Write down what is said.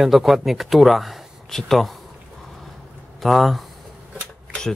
Wiem dokładnie która, czy to ta, czy